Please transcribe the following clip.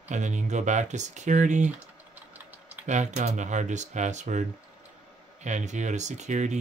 And then you can go back to security, back down to hard disk password, and if you go to security,